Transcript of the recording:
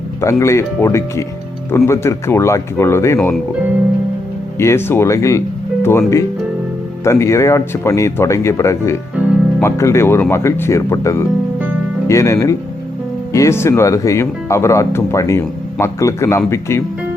தங்களை ஒடுக்கி துன்பத்திற்கு உள்ளாக்கிக் கொள்வதே நோன்பு. இயேசு உலகில் தோன்றி தன் இறையாட்சி பணியை தொடங்கிய பிறகு மக்களிடையே ஒரு மகிழ்ச்சி ஏற்பட்டது. ஏனெனில் இயேசுவின் வருகையும் அவர் ஆற்றும் பணியும் மக்களுக்கு நம்பிக்கையும்